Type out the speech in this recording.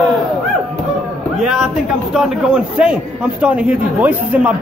Yeah, I think I'm starting to go insane. I'm starting to hear these voices in my